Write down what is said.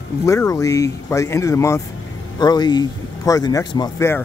Literally by the end of the month, early part of the next month there.